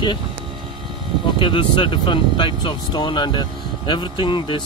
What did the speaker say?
Okay, this is different types of stone and everything they